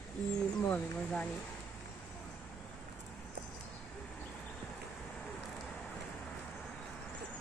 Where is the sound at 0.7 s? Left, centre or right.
Centre.